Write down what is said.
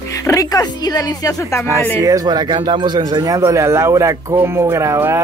Ricos y deliciosos tamales. Así es, por acá andamos enseñándole a Laura cómo grabar.